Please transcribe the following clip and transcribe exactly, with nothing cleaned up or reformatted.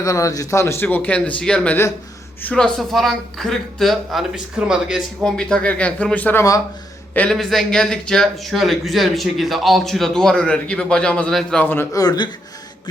Aracı tanıştık. O kendisi gelmedi. Şurası falan kırıktı. Hani biz kırmadık. Eski kombiyi takarken kırmışlar ama elimizden geldikçe şöyle güzel bir şekilde alçıyla duvar örer gibi bacağımızın etrafını ördük.